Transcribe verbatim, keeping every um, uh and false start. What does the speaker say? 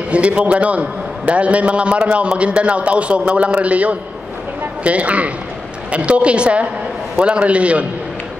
Hindi po ganon. Dahil may mga Maranao, Maguindanao, Tausog na walang reliyon. Okay? I'm talking sa walang relihiyon.